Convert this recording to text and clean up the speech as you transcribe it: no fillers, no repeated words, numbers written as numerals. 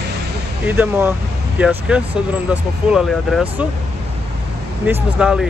Idemo pješke, s obzirom da smo fulali adresu. Nismo znali.